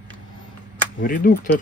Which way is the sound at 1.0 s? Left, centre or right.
Left.